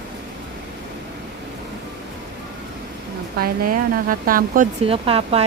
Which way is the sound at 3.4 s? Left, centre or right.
Right.